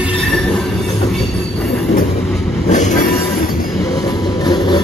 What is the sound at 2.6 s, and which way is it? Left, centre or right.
Train, left.